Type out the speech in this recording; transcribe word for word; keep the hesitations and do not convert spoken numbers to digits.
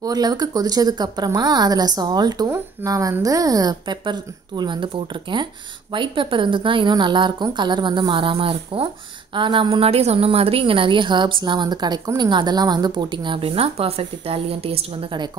ஓரளவுக்கு கொதிச்சதுக்கப்புறமா அதில் சால்ட்டும் நான் வந்து பெப்பர் தூள் வந்து போட்டிருக்கேன். ஒயிட் பெப்பர் இருந்ததுன்னா இன்னும் நல்லாயிருக்கும், கலர் வந்து மாறாமல் இருக்கும். நான் முன்னாடியே சொன்ன மாதிரி இங்கே நிறைய ஹர்ப்ஸ்லாம் வந்து கிடைக்கும். நீங்கள் அதெல்லாம் வந்து போட்டிங்க அப்படின்னா perfect Italian taste வந்து கிடைக்கும்.